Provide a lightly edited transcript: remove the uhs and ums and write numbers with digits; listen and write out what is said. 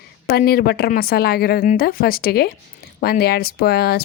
Paneer butter masala ಆಗಿರೋದ್ರಿಂದ ಫಸ್ಟಿಗೆ ಒಂದು 2.